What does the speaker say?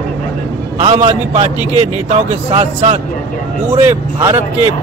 आम आदमी पार्टी के नेताओं के साथ साथ पूरे भारत के।